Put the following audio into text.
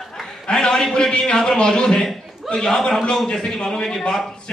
And हमारी पूरी team यहाँ पर मौजूद है। तो यहाँ पर हम लोग जैसे कि मालूम है कि बात।